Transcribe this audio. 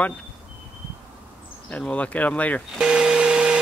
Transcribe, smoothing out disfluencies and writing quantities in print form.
And we'll look at them later.